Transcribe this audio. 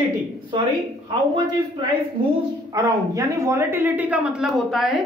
Sorry, how much is price moves around, यानी volatility का मतलब होता है।